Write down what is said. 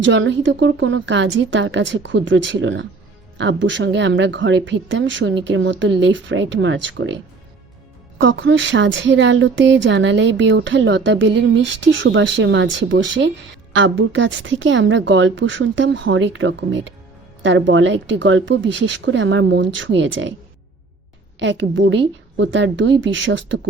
জনহিতকর কোনো কাজই তার কাছে ক্ষুদ্র ছিল না। আব্বুর সঙ্গে আমরা ঘরে ফিরতাম সৈনিকের মতো left right March করে। কখনো সাঝের আলোতে জানালায় বেয়ে ওঠা লতাবেলির মিষ্টি সুবাসের মাঝে বসে আব্বুর কাছ থেকে আমরা গল্প শুনতাম হরেক রকমের। তার বলা একটি গল্প বিশেষ করে আমার মন ছুঁয়ে যায়। এক বুড়ি ও তার দুই বিশ্বস্ত।